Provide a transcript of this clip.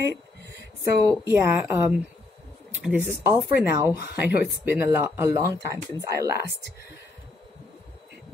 So yeah, this is all for now. I know it's been a long time since I last